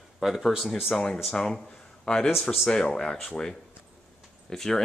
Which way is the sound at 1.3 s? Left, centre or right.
Centre.